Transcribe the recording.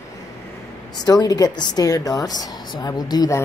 Still need to get the standoffs, so I will do that.